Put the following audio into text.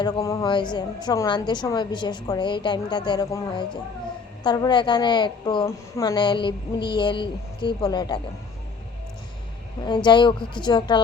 এরকমও হয়েছে সংক্রান্তির সময়, বিশেষ করে এই টাইমটাতে এরকম হয়েছে। তারপরে এখানে একটু মানে রিয়েল কী বলে এটাকে, যাই হোক কিছু একটা।